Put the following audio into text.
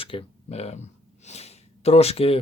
Трошки.